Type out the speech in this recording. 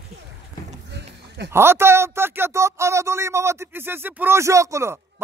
Hatay Antakya Top Anadolu İmam Hatip Lisesi Proje Okulu.